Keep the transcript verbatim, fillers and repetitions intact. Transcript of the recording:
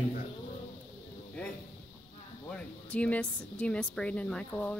Hey, good morning. Do you miss Do you miss Braden and Michael already?